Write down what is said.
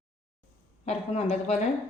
അരപ്പ് നല്ലതുപോലെ.